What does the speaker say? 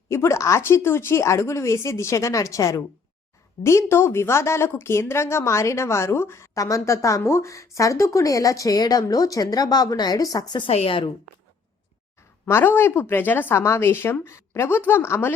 ఇప్పుడు ఆచితూచి అడుగులు వేసే దిశగా నడిచారు. దీంతో వివాదాలకు కేంద్రంగా మారిన వారు తమంత తాము సర్దుకునేలా చేయడంలో చంద్రబాబు నాయుడు సక్సెస్ అయ్యారు. మరోవైపు ప్రజల సమావేశం, ప్రభుత్వం అమలు.